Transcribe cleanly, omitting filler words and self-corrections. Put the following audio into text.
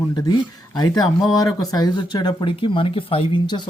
ఉంటుంది. అయితే అమ్మవారి ఒక సైజు వచ్చేటప్పటికి మనకి 5 ఇంచెస్.